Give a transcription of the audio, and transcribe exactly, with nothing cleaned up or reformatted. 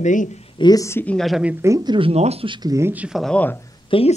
Esse engajamento entre os nossos clientes de falar: ó, tem.